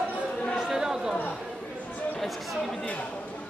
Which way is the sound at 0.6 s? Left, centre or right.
Centre.